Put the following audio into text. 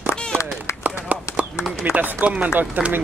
Mitäs kommentoitte?